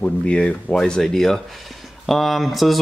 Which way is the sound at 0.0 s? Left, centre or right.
Centre.